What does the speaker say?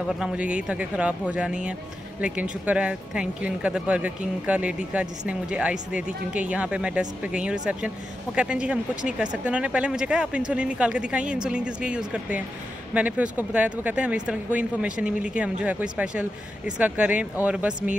वरना मुझे यही था कि ख़राब हो जानी है। लेकिन शुक्र है, thank you इनका, the burger king का लेडी का, जिसने मुझे आइस दे दी। क्योंकि यहाँ पे मैं डेस्क पे गई हूँ रिसेप्शन, वो कहते हैं जी हम कुछ नहीं कर सकते। उन्होंने पहले मुझे कहा आप इंसुलिन निकाल के दिखाइए, इंसुलिन किस लिए यूज़ करते हैं। मैंने फिर उसको बताया तो वो कहते हैं हमें इस तरह की कोई इन्फॉर्मेशन नहीं मिली कि हम जो है कोई स्पेशल इसका करें और बस मील।